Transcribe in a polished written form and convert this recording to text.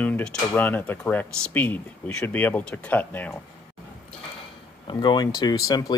To run at the correct speed. We should be able to cut now. I'm going to simply